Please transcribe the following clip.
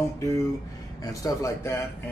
do and stuff like that.